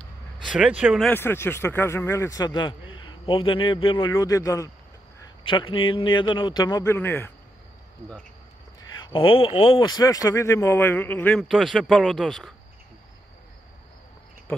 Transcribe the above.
Sreća u nesreći, što kaže Milica, da ovde nije bilo ljudi, da čak ni jedan automobil nije. Da. A ovo sve što vidimo, ovaj lim, to je sve palo odozgo. Pa